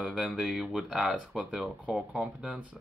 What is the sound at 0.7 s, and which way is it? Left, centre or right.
Speech, centre.